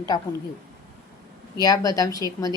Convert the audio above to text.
टाकून घेऊ. या बदाम शेकमध्ये.